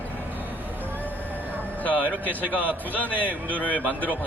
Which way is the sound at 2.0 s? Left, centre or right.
Right.